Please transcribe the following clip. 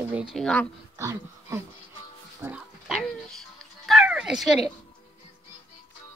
Bitch, you gon' let's get it.